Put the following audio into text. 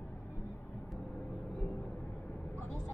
この先。